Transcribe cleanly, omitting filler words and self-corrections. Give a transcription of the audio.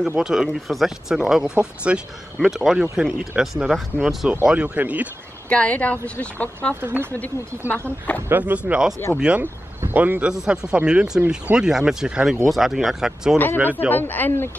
Angebote irgendwie für 16,50 € mit All You Can Eat Essen. Da dachten wir uns so, All You Can Eat. Geil, da habe ich richtig Bock drauf. Das müssen wir definitiv machen. Das müssen wir ausprobieren. Ja. Und es ist halt für Familien ziemlich cool. Die haben jetzt hier keine großartigen Attraktionen. Das Eine werdet ihr auch. Eine